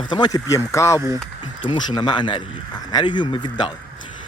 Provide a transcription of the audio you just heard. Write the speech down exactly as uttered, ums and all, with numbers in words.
Автоматі п'ємо каву, тому що немає енергії. А енергію ми віддали.